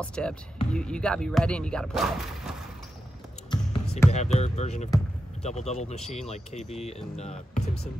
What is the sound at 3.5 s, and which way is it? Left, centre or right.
Speech, centre.